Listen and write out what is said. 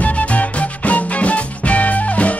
(no speech)